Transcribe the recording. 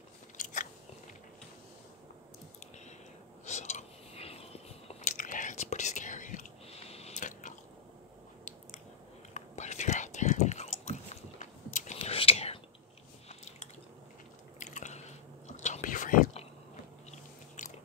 So, yeah, it's pretty scary. But if you're out there and you're scared, don't be afraid.